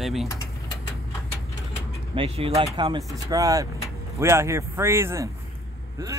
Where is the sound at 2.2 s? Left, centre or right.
Right.